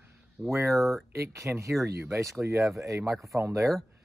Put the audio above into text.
where it can hear you. Basically, you have a microphone there.